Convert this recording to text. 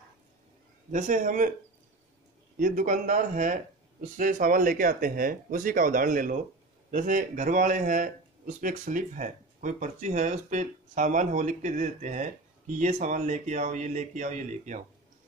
जैसे हम ये दुकानदार है उससे सामान लेके आते हैं, उसी का उदाहरण ले लो। जैसे घर वाले हैं, उस पर एक स्लिप है, कोई पर्ची है, उस पर सामान है वो लिख के दे देते हैं कि ये सामान लेके आओ, ये लेके आओ, ये लेके आओ।